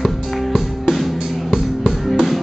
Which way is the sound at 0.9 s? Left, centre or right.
Centre.